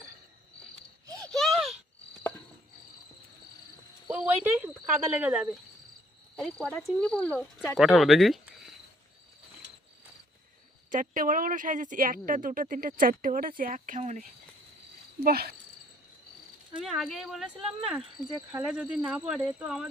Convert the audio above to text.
ওইটাই কাদা লেগে যাবে। আরে কটা চিংড়ি পড়লো? কটা হলো দেখি। চারটে বড় বড় সাইজ আছে, একটা দুটো তিনটে চারটে বড় আছে এক কেমনে। বাহ, আমি আগেই বলেছিলাম না যে খালে যদি না পড়ে তো আমাদের।